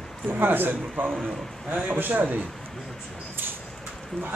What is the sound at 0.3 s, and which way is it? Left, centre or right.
A man's voice, right.